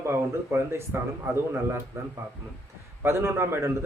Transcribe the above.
பாவம்ன்றது குழந்தை ஸ்தானம், அதுவும் நல்லா இருக்குதான்னு பார்க்கணும். 11ஆம் இடம்ன்றது.